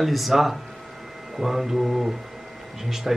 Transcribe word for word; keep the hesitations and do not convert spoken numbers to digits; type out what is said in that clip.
Analisar quando a gente está